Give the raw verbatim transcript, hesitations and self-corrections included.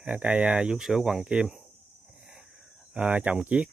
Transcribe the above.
Cây vú sữa hoàng kim à, trồng chiết.